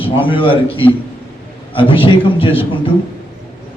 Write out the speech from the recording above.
స్వామివారికి అభిషేకం చేసుకుంటూ.